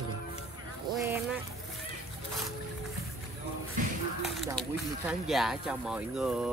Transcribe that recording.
Của em á. Chào quý vị khán giả, chào mọi người.